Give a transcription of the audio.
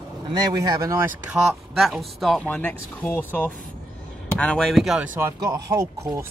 And there we have a nice cut. That will start my next course off, and away we go. So I've got a whole course.